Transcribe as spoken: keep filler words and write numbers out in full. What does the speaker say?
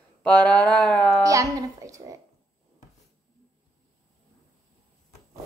Ba-da-da-da. Yeah, I'm gonna photo it.